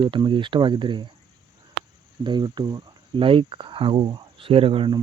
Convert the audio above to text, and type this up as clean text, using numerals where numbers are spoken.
ತಮಗೆ ಇಷ್ಟವಾಗಿದ್ದರೆ ದಯವಿಟ್ಟು ಲೈಕ್ ಹಾಗೂ ಶೇರ್ಗಳನ್ನು.